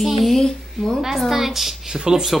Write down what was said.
Sim, bastante. Você falou pro seu